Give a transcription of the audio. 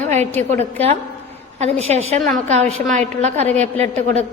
വഴറ്റി കൊടുക്കുക. അതിനുശേഷം നമുക്ക് ആവശ്യമായിട്ടുള്ള കറിവേപ്പില ഇട്ട് കൊടുക്കുക.